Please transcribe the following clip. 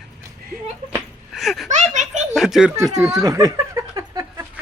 Bye bye. ചിരിച്ചു ചിരിച്ചു നോക്ക്.